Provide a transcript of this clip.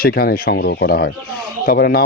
সেখানে সংগ্রহ করা হয়। তারপরে নাম।